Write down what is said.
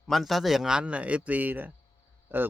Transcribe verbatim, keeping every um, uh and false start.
มันซะอย่างนั้นนะ FC นะ เออ